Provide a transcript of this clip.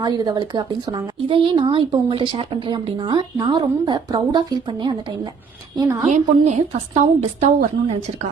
மாறிடுது அவளுக்கு அப்படின்னு சொன்னாங்க. இதையே நான் இப்போ உங்கள்கிட்ட ஷேர் பண்றேன் அப்படின்னா நான் ரொம்ப ப்ரௌடாக ஃபீல் பண்ணேன் அந்த டைம்ல. ஏன்னா என் பொண்ணு ஃபர்ஸ்டாவும் பெஸ்ட்டாவும் வரணும்னு நினைச்சிருக்கா.